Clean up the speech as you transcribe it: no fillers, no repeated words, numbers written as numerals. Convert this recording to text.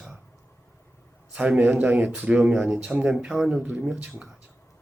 삶의 현장에 두려움이 아닌 참된 평안을 누리며 증거하자.